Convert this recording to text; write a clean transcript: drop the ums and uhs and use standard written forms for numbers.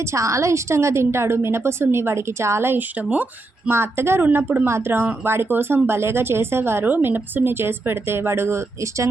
చాలా ఇష్టంగా తింటాడు మినపసున్ని, వాడికి చాలా ఇష్టము. మా అత్తగారు ఉన్నప్పుడు మాత్రం వాడి కోసం భలేగా చేసేవారు. మినపసున్ని చేసి పెడితే వాడు ఇష్టంగా.